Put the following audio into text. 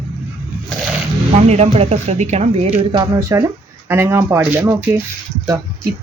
മണ്ണിടുമ്പോഴൊക്കെ ശ്രദ്ധിക്കണം, വേരൊരു കാരണവശാലും അനങ്ങാൻ പാടില്ല. നോക്കിയേ, ഇതാ.